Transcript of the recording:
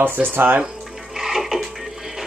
Else this time.